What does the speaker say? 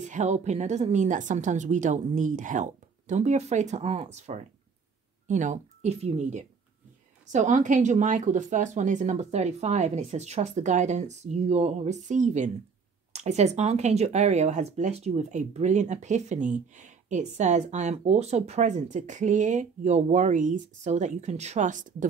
Helping. That doesn't mean that sometimes we don't need help. Don't be afraid to ask for it, you know, if you need it. So Archangel Michael, the first one is in number 35, and it says, trust the guidance you are receiving. It says, Archangel Uriel has blessed you with a brilliant epiphany. It says, I am also present to clear your worries so that you can trust the